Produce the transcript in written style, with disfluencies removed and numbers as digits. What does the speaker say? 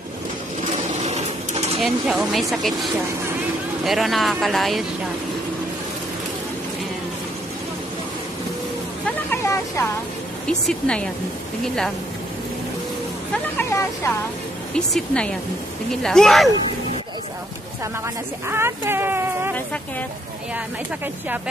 Ayan siya, oh, may sakit siya. Pero nakakalayas siya. Ayan. Sana kaya siya? Visit na yan. Sige lang. Sana kaya siya? Visit na yan. Sige lang. Guys, oh, sama ko na si ate. May sakit. Ayan, may sakit siya.